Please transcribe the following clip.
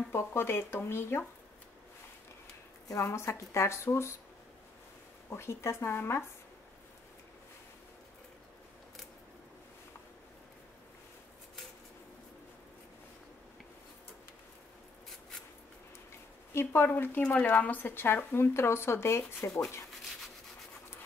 Un poco de tomillo. Le vamos a quitar sus hojitas nada más. Y por último le vamos a echar un trozo de cebolla.